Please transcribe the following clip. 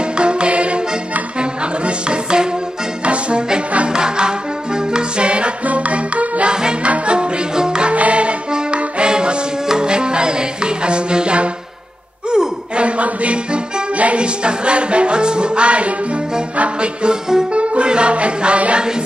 הכלא. הם אמרו שזה פשוט בהבראה, שנתנו להם מכות בריאות כאלה, הם הושיטו את הלחי השנייה. הם עומדים להשתחרר בעוד שבועיים, הפיקוד כולו את הימים.